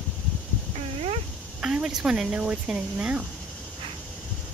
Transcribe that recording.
I just want to know what's in his mouth.